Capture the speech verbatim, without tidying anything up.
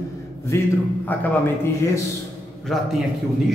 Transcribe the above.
Vidro, acabamento em gesso, já tem aqui o nicho.